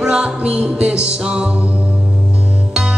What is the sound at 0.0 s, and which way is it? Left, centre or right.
Music, right.